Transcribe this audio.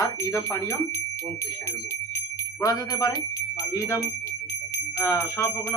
আর ইদম পানীয়ম ওম কৃষ্ণায় নমঃ বলা যেতে পারে। ইদম সর্বগুণ।